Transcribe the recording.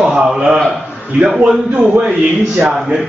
好了，你的温度会影响你的。